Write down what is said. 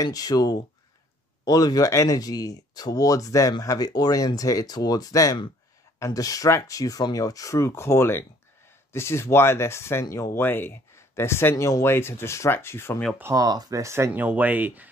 Potential, all of your energy towards them, have it orientated towards them, and distract you from your true calling. This is why they're sent your way. They're sent your way to distract you from your path. They're sent your way.